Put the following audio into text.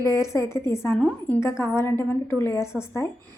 Layers అయితే తీసాను. ఇంకా కావాలంటే మనకి 2 లేయర్స్ వస్తాయి.